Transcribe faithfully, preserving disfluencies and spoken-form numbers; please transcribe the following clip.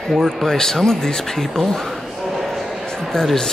Work by some of these people. I think that is